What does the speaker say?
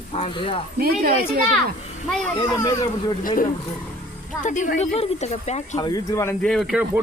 ஆன்றியா? மேய்ச்சல வச்சு வெட்டுங்க. மேய்ச்சல பிடிச்சி வெட்டு, மேய்ச்சல பிடிச்சி. இங்க பாருங்க பேக்கிங். அதை இழுத்துருவா நந்தியே, கீழே போட்டு.